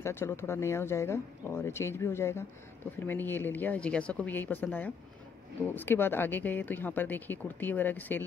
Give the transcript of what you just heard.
कहा चलो थोड़ा नया हो जाएगा और चेंज भी हो जाएगा, तो फिर मैंने ये ले लिया। जिज्ञासा को भी यही पसंद आया। तो उसके बाद आगे गए तो यहाँ पर देखिए कुर्ती वगैरह की सेल।